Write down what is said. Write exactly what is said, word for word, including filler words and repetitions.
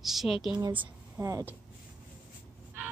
Shaking his head.